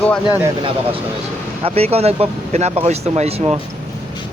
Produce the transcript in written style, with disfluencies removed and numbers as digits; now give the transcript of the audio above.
Gawa niyan. Hindi, pinapa-customize. Happy ikaw pinapa-customize mo.